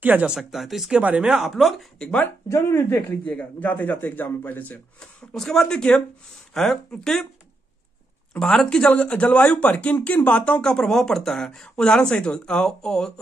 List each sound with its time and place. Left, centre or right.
0.0 s speech: centre
0.4 s speech: centre
2.5 s speech: left
3.3 s a man's voice: centre
5.3 s speech: centre
8.4 s speech: centre